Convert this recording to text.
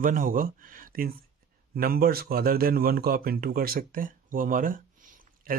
1 होगा तो इन नंबर्स को अदर देन 1 को आप इंटू कर सकते हैं, वो हमारा।